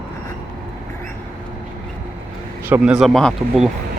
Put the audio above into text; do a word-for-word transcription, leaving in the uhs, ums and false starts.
Щоб не забагато було.